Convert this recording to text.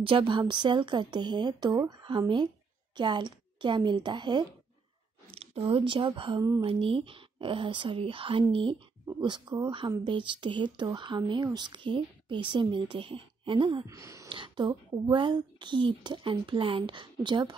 जब हम सेल करते हैं तो हमें क्या क्या मिलता है? तो जब हम हनी उसको हम बेचते हैं तो हमें उसके पैसे मिलते हैं, है ना? तो well kept and planned, जब।